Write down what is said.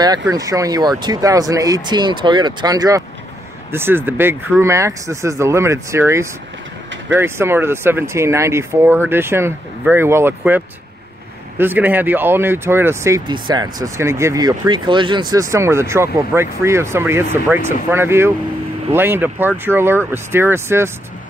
Akron showing you our 2018 Toyota Tundra. This is the big CrewMax. This is the limited series. Very similar to the 1794 edition. Very well equipped. This is going to have the all-new Toyota Safety Sense. It's going to give you a pre-collision system where the truck will brake for you if somebody hits the brakes in front of you. Lane departure alert with steer assist.